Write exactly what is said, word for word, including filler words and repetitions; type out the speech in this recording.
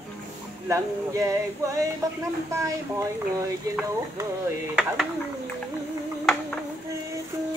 Lần về quê bắt nắm tay mọi người với nụ cười thân thiết.